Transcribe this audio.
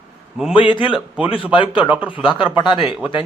मुंबई येथील पोलीस उपायुक्त डॉक्टर सुधाकर पठारे व त्यांच्या.